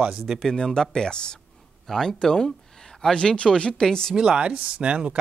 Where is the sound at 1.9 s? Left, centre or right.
Centre; by 3.8 s left.